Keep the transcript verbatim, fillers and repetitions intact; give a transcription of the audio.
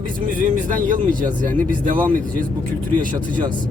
Biz müziğimizden yılmayacağız yani. Biz devam edeceğiz. Bu kültürü yaşatacağız.